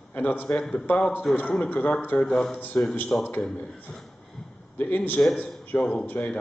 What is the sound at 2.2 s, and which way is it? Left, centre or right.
Speech, centre.